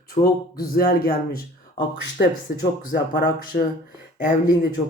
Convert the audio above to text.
Çok güzel gelmiş. Akış da hepsi çok güzel. Para akışı. Evliliğin de çok.